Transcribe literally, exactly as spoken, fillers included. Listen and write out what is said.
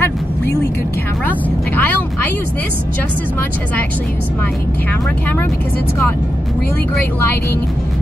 Had really good camera. Like I, I use this just as much as I actually use my camera camera because it's got really great lighting.